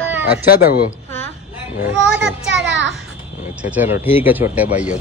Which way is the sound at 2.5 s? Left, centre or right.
Right.